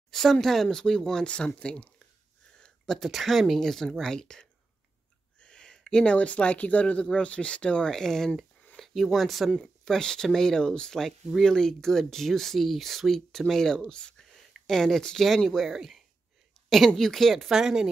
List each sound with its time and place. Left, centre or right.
0.1 s speech: centre; by 2.0 s left
2.5 s a sound: left
3.0 s speech: centre
5.4 s a sound: left
6.1 s speech: left
7.9 s speech: centre
9.8 s speech: centre
14.5 s a woman's voice: centre
17.5 s speech: centre